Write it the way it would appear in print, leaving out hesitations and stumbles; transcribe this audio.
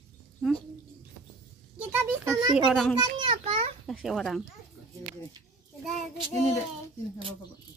Kita bisa makan kasih orang. Ikannya apa? Kasih orang. Sini, sini. Sini, Dek. Sini sama Bapak.